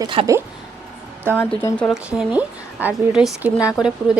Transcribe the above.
খাবে। তো আমার দুজন চলো খেয়ে নিই, আর ভিডিওটা স্কিপ না করে পুরো।